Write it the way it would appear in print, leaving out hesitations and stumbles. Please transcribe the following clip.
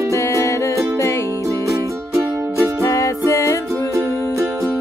Better, baby, just passing through.